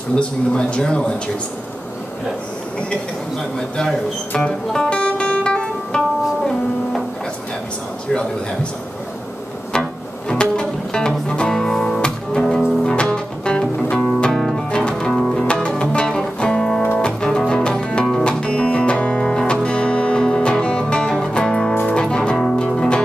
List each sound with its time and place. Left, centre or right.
0.1 s speech: centre
3.5 s a man's voice: centre
4.4 s music: left
5.9 s music: centre
10.3 s music: centre
14.3 s music: centre
14.7 s music: centre